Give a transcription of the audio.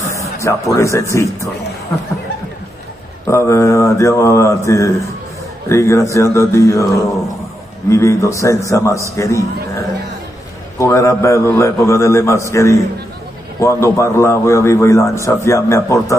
Giapponese zitto. Va bene, andiamo avanti. Ringraziando a Dio, vi vedo senza mascherine. Com'era bello l'epoca delle mascherine, quando parlavo e avevo i lanciafiamme a portata.